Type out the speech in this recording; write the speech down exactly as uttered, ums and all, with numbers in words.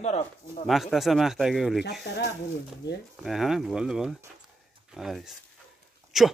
Maqtasa maqtagulik. Kattaroq burun. Aha, bo'ldi, bo'ldi. Молодец.